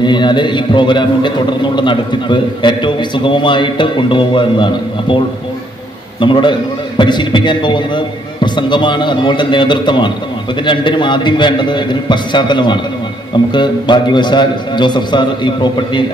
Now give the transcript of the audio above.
കഴിഞ്ഞാൽ ഈ പ്രോഗ്രാമിന്റെ തുടർന്നുള്ള നടത്തിപ്പ് ഏറ്റവും സുഗമമായിട്ട് കൊണ്ടുപോകുക എന്നതാണ്. അപ്പോൾ നമ്മളോട് പരിശീലിപ്പിക്കാൻ പോകുന്നത് പ്രസംഗമാണ്, അതുപോലെ തന്നെ നേതൃത്വമാണ്. അപ്പോൾ ഇതിന് രണ്ടിനും ആദ്യം വേണ്ടത് ഇതിന് പശ്ചാത്തലമാണ്. നമുക്ക് ഭാഗ്യവശാൽ ജോസഫ് സാർ ഈ പ്രോപ്പർട്ടി